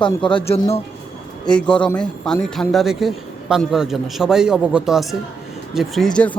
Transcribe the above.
পান করার জন্য, এই গরমে পানি ঠান্ডা রেখে পান করার জন্য। সবাই অবগত আছে যে ফ্রিজের।